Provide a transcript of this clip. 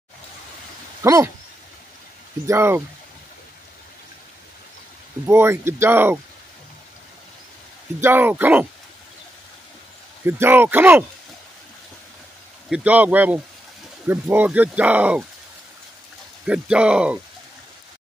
Come on. Good dog. Good boy. Good dog. Good dog. Come on. Good dog. Come on. Good dog, Rebel. Good boy. Good dog. Good dog.